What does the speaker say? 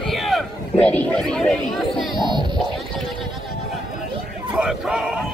Ready. Ready. Ready.